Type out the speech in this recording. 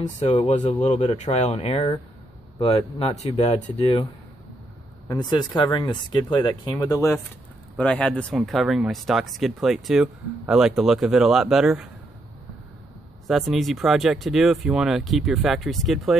So it was a little bit of trial and error, but not too bad to do. And this is covering the skidplate that came with the lift, but I had this one covering my stock skid plate too. I like the look of it a lot better. So that's an easy project to do if you want to keep your factory skid plate.